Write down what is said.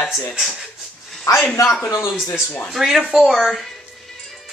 That's it. I am not going to lose this one. 3-4.